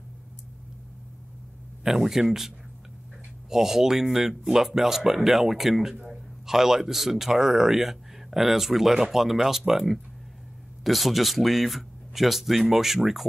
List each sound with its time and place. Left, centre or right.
1.9 s speech: centre